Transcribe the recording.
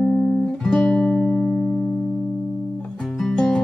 (no speech)